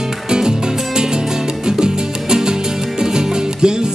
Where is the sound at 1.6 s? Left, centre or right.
Right.